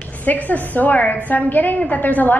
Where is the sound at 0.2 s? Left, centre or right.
Left.